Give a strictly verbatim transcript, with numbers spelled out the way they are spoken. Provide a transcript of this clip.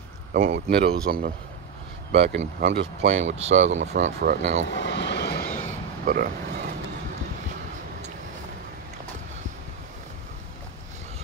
I went with Nittos on the back, and I'm just playing with the size on the front for right now. But uh,